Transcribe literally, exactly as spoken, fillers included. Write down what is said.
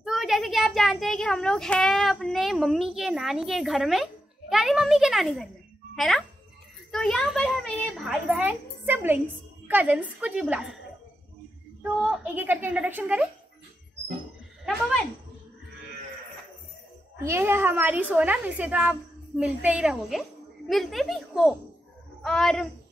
तो जैसे कि आप जानते हैं कि हम लोग हैं अपने मम्मी के नानी के घर में, यानी मम्मी के नानी घर में, है ना। तो यहाँ पर है मेरे भाई बहन, सिबलिंग्स, कजन्स, कुछ भी बुला सकते हो। तो एक एक करके इंट्रोडक्शन करें। नंबर वन, ये है हमारी सोना, इसे तो आप मिलते ही रहोगे, मिलते भी हो। और।